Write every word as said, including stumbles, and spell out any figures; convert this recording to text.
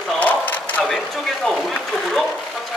자, 왼쪽에서 오른쪽으로 천천히.